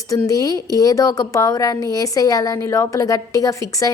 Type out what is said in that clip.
ఏదో ఒక పావురాన్ని వేసేయాలని లోపల గట్టిగా ఫిక్స్.